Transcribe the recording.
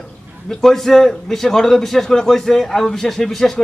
কইছে, বিশ্বাস ঘটকে বিশ্বাস করে কইছে, আমি বিশ্বাস করে।